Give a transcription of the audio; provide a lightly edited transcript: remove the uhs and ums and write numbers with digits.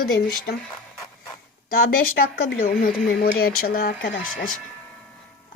Demiştim. Daha 5 dakika bile olmadı memory açalı arkadaşlar.